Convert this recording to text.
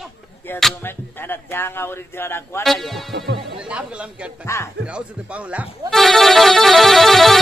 எதுவுமே தேங்காய் ஒரு தேடா கோடாலியா? ஞாபகம் இல்லாம கேட்டேன். அவசரத்து பாவம்ல.